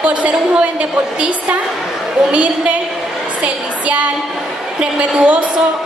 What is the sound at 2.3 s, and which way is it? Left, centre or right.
Speech, right.